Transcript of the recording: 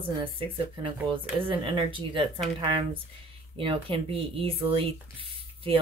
And the Six of Pentacles is an energy that sometimes, you know, can be easily feel.